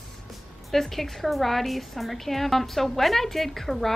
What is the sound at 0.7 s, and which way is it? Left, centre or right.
A woman's voice, centre.